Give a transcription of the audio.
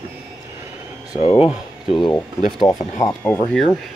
So, do a little lift off and hop over here.